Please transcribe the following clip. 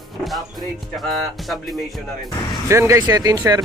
Upgrades, tsaka sublimation na rin. So yun guys, ito yung service.